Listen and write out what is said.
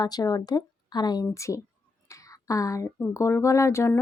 5-এর অর্ধেক 2.5 ইঞ্চি। আর গোল গলার জন্য।